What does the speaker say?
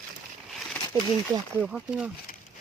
เห็ดดินแตกเกือบครับพี่น้อง